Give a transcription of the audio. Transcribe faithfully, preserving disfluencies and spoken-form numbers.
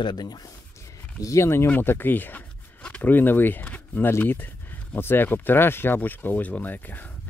Всередині. Є на ньому такий пруїновий наліт. Оце як обтираєш яблучко, ось воно яке.